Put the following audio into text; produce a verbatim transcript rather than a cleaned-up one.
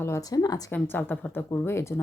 ভালো আছেন। আজকে আমি চালতা ভর্তা করবো, এর জন্য।